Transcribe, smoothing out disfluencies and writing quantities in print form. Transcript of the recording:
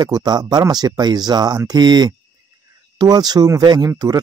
Kuta Burma sipai 100 an thi. Tual chhung venghim tura.